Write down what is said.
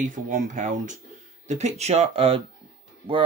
For £1. The picture where